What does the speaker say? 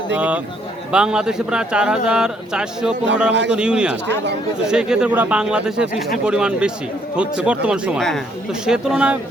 বাংলাদেশে প্রায় 4415টার মতন ইউনিয়ন, তো সেই ক্ষেত্রে গোটা বাংলাদেশে বৃষ্টির পরিমাণ বেশি হচ্ছে বর্তমান সময়। তো সে তুলনায়।